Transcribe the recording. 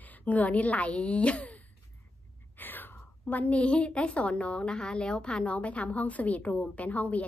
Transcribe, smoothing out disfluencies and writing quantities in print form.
เหงื่อนี่ไหล วันนี้ได้สอนน้องนะคะ แล้วพาน้องไปทำห้อง suite room เป็นห้อง